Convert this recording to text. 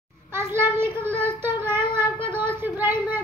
अस्सलाम वालेकुम दोस्तों, मैं हूं आपका दोस्त इब्राहिम।